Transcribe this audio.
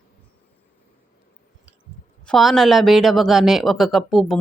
Pan అలా వేడవ్వగానే ఒక cup.